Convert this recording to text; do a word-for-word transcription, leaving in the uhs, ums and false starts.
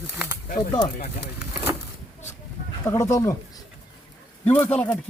श्रद्धा तकडं चालू दिवस त्याला काटकी.